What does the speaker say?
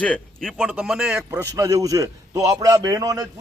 છે એ પણ તમને એક પ્રશ્ન જેવું છે. તો આપણે આ બહેનોને જ.